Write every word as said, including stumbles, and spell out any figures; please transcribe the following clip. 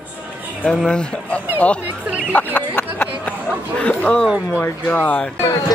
And then, oh, oh my god.